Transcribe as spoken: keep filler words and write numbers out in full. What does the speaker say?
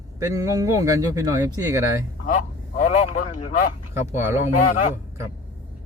เป็นงงๆกันอยู่พี่น้อง FC ก็ได้ เอาเอาลองเบิ่งอีกเนาะ ครับพ่อลองเบิ่งอีกดูครับ